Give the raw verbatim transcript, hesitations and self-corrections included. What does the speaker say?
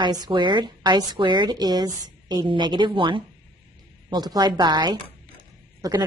I squared. I squared is a negative one multiplied by, looking at